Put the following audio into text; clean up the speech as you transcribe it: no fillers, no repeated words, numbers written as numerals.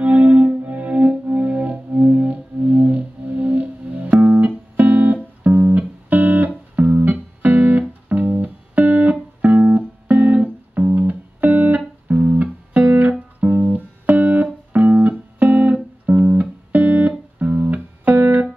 (no speech)